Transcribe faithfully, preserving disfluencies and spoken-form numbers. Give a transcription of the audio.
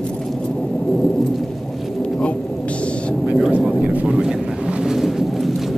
Oh, psst, might be worthwhile to get a photo in that.